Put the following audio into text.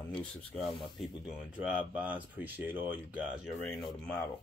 New subscriber, my people doing drive-bys. Appreciate all you guys. You already know the motto.